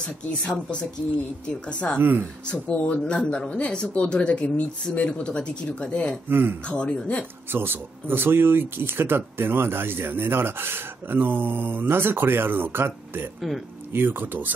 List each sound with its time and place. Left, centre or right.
0.0 s speech: centre
2.0 s speech: right
2.4 s speech: left
6.2 s speech: right
6.7 s speech: centre
7.5 s speech: right